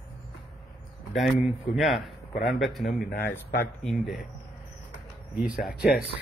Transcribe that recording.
Dan no mu nkonnwa a nkwadaa no bɛtena mu nyinaa is packed in there. These are chairs.